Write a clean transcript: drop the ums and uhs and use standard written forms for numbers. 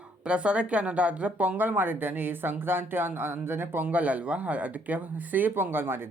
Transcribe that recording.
ಪ್ರಸಾದಕ್ಕೆ ಅನ್ನೋದಾದರೆ ಪೊಂಗಲ್ ಮಾಡಿದ್ದೇನೆ. ಈ ಸಂಕ್ರಾಂತಿ ಅಂದ್ರೆ ಪೊಂಗಲ್ ಅಲ್ವಾ, ಅದಕ್ಕೆ ಸಿಹಿ ಪೊಂಗಲ್ ಮಾಡಿದ್ದೆ.